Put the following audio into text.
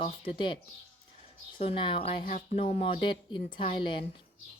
Off the debt. So now I have no more debt in Thailand.